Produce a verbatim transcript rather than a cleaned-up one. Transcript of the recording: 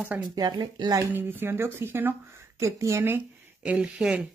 A limpiarle la inhibición de oxígeno que tiene el gel.